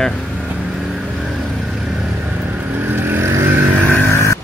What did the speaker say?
There.